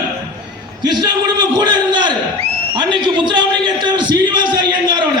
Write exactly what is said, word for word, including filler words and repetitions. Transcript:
கிருஷ்ணன் குடும்பம் கூட இருந்தார். அன்னைக்கு முத்துராமலிங்க தேவர் சீனிவாச ஐயங்காரோட.